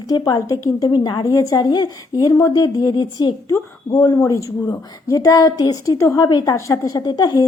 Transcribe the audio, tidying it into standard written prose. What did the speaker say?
উল্টে পাল্টে কিন্তু আমি নাড়িয়ে চাড়িয়ে এর মধ্যে দিয়ে দিচ্ছি একটু গোলমরিচ গুঁড়ো, যেটা টেস্টি তো হবে, তার সাথে সাথে এটা।